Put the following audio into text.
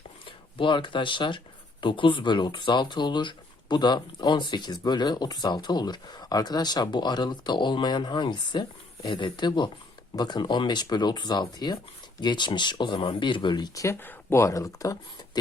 Bu arkadaşlar 9 bölü 36 olur. Bu da 18 bölü 36 olur. Arkadaşlar bu aralıkta olmayan hangisi? Elbette bu. Bakın 15 bölü 36'yı geçmiş. O zaman 1 bölü 2 bu aralıkta.